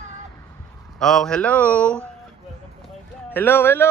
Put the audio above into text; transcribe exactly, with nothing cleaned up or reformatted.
Oh, hello. Hello, hello.